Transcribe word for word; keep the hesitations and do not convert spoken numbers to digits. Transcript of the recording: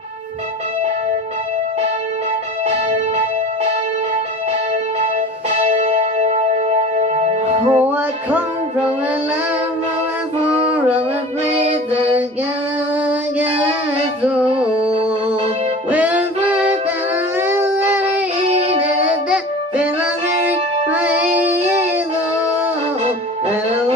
Oh, I come from a land, from a far, from a place that again, again, soul. With my that I eat, that that that I very my.